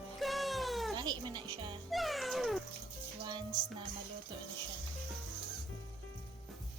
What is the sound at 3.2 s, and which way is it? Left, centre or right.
Speech, centre.